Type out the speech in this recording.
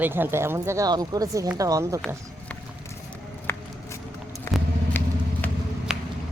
এখানটা এমন জায়গায় অন করেছে, এখানটা অন্ধকার।